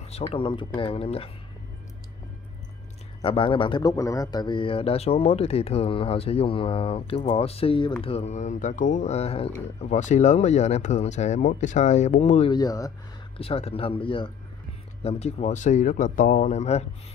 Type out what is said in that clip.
650 ngàn anh em nha. Bản này bản thép đúc anh em ha, tại vì đa số mod thì thường họ sẽ dùng cái vỏ xi bình thường, người ta cố vỏ xi lớn bây giờ anh em thường sẽ mod cái size 40 bây giờ, cái size thịnh hành bây giờ là một chiếc vỏ xi rất là to anh em ha.